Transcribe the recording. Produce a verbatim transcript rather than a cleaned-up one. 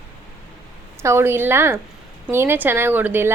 ಅವಳು ಇಲ್ಲ, ನೀನೇ ಚೆನ್ನಾಗಿ ಹೊಡೆದಿಲ್ಲ.